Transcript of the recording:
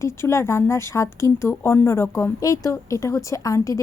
চুলার রান্নার স্বাদ কিন্তু অন্যরকম। এই তো এটা হচ্ছে আন্টিদের।